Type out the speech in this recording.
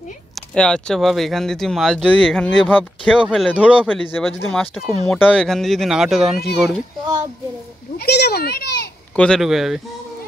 এ আচ্ছা ভাব, এখান দিয়ে তুই মাছ যদি এখান দিয়ে ভাব খেয়েও ফেলে, ধরেও ফেলিস, এবার যদি মাছটা খুব মোটা হয়, এখান দিয়ে যদি না ওঠে তখন কি করবি? ঢুকে যাবো। কোথায় ঢুকে যাবি?